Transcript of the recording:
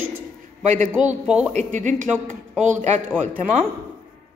By the gold ball, it didn't look old at all. تمام.